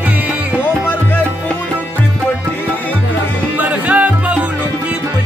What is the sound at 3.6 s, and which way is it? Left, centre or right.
Music, right.